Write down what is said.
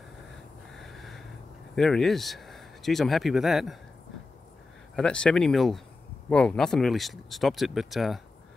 There it is. Geez, I'm happy with that. That 70 mil, well, nothing really stopped it, but